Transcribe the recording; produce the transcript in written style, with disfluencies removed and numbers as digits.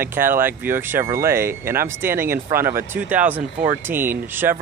Cadillac Buick Chevrolet, and I'm standing in front of a 2014 Chevrolet.